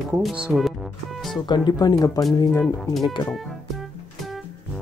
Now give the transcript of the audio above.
இருக்கும். ஸோ கண்டிப்பாக நீங்கள் பண்ணுவீங்கன்னு நினைக்கிறோம்.